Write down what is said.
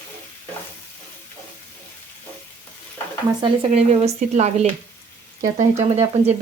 मसाले सगळे व्यवस्थित लागले की आता ह्याच्यामध्ये आपण जे